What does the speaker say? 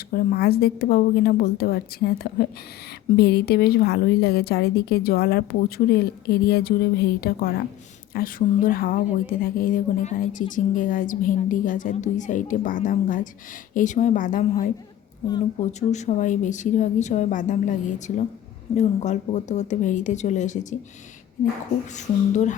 করে মাছ দেখতে পাবো কিনা বলতে পারছি না, তবে ভেড়িতে বেশ ভালোই লাগে। চারিদিকে জল আর প্রচুর এরিয়া জুড়ে ভেড়িটা করা, আর সুন্দর হাওয়া বইতে থাকে। এই দেখুন এখানে চিচিঙ্গে গাছ, ভেন্ডি গাছ, আর দুই সাইডে বাদাম গাছ। এই সময় বাদাম হয়, ওই জন্য প্রচুর সবাই, বেশিরভাগই সবাই বাদাম লাগিয়েছিল। দেখুন গল্প করতে করতে ভেড়িতে চলে এসেছি। এখানে খুব সুন্দর।